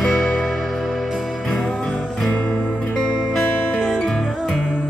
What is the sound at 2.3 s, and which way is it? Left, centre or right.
Music, left.